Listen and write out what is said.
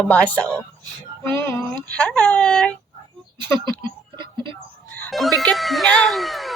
Kalabasa, oh. Hi! Ang bigat niya!